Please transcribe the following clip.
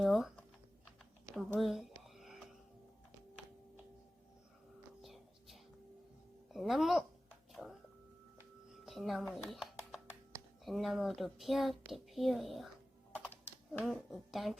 물. 자, 대나무. 대나무도 필요할 때 필요해요. 일단.